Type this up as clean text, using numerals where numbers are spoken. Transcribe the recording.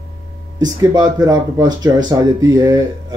इसके बाद फिर आपके पास चॉइस आ जाती है।